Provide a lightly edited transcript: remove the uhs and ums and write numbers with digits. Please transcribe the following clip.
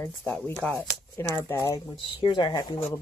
That we got in our bag, which here's our happy little